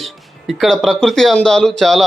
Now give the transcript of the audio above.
ఇక్కడ ప్రకృతి అందాలు చాలా.